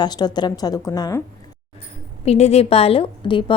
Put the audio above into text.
అష్టోత్తరం చదువుకున్నాను. పిండి దీపాలు.